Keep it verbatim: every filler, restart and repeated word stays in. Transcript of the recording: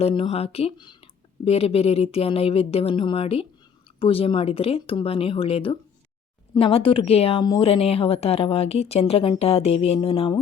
ಹಾಕಿ ಬೇರೆ ಬೇರೆ ರೀತಿಯ ನೈವೇದ್ಯವನ್ನು ಮಾಡಿ ಪೂಜೆ ಮಾಡಿದರೆ ತುಂಬಾ ಒಳ್ಳೆಯದು. ನವದುರ್ಗೆಯ ಮೂರನೇ ಅವತಾರವಾಗಿ ಚಂದ್ರಘಂಟಾ ದೇವಿಯನ್ನು ನಾವು.